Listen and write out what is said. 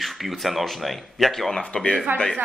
W piłce nożnej? Jakie ona w tobie daje?